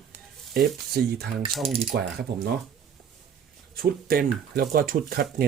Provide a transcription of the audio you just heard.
FC ทางช่องดีกว่าครับผมเนาะ ชุดเต็มแล้วก็ชุดคัดเน้น